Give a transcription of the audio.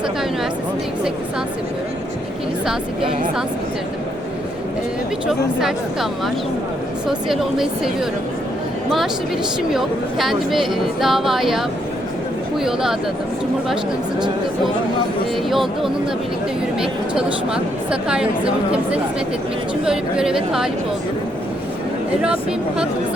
Sakarya Üniversitesi'nde yüksek lisans yapıyorum. İki lisans, iki ön lisans bitirdim. Birçok sertifikam var. Sosyal olmayı seviyorum. Maaşlı bir işim yok. Kendimi davaya, bu yola adadım. Cumhurbaşkanımızın çıktığı bu yolda onunla birlikte yürümek, çalışmak, Sakarya'mıza, ülkemize hizmet etmek için böyle bir göreve talip oldum. Rabbim hakkımızı